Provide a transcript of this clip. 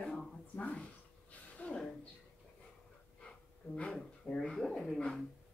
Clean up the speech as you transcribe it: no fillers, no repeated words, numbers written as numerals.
Oh, that's nice. Good. Good. Very good, everyone.